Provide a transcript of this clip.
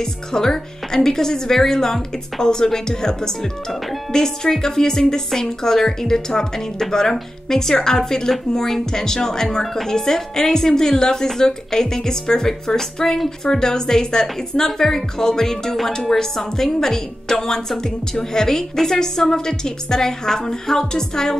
This color, and because it's very long, it's also going to help us look taller. This trick of using the same color in the top and in the bottom makes your outfit look more intentional and more cohesive, and I simply love this look. I think it's perfect for spring, for those days that it's not very cold but you do want to wear something but you don't want something too heavy. These are some of the tips that I have on how to style